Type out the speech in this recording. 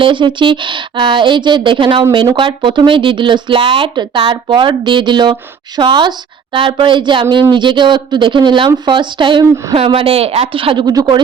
এসেছি। এই যে দেখে নাও মেনু কার্ড, প্রথমেই দিয়ে দিল স্যালাড, তারপর দিয়ে দিল সস, তারপর এই যে আমি নিজেকেও একটু দেখে নিলাম। ফার্স্ট টাইম মানে এত সাজুগুজু করে।